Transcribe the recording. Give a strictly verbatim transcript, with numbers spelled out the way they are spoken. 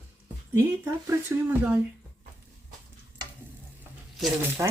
І так працюємо далі. Перевертаємо.